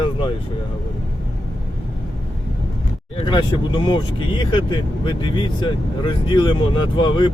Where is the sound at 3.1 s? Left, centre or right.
Left.